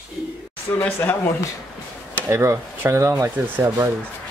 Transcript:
It's so nice to have one. Hey bro, turn it on like this, see how bright it is.